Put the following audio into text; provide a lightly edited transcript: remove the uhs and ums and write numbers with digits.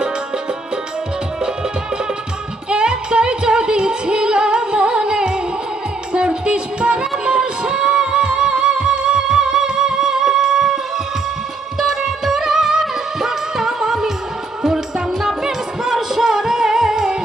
এতই যদি ছিল মনে করতিস পরামর্শ, দূরে দূরে থাকতাম আমি, করতাম না প্রেম স্পর্শ রে।